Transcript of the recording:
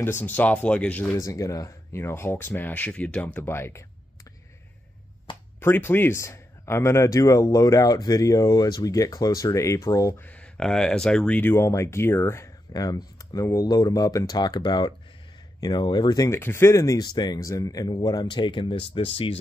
Into some soft luggage that isn't gonna, you know, Hulk smash if you dump the bike. Pretty pleased. I'm gonna do a loadout video as we get closer to April, as I redo all my gear. And then we'll load them up and talk about, you know, everything that can fit in these things and what I'm taking this season.